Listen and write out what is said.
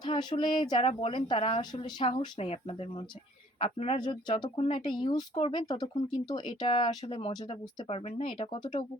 আসলে যারা বলেন তারা আসলে সাহস নেই আপনাদের মধ্যে। আপনারা যতক্ষণ না এটা ইউজ করবেন ততক্ষণ কিন্তু এটা আসলে মজাটা বুঝতে পারবেন না এটা কতটা উপকার।